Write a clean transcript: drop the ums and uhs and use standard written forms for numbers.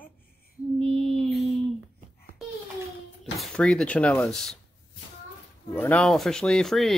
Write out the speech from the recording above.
Let's free the Chinelas. You are now officially free.